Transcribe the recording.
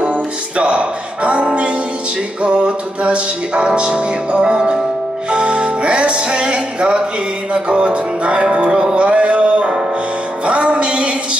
Stop. 밤이 지고 또다시 아침이 오네. 내 생각이 나거든 날 보러 와요. 밤이.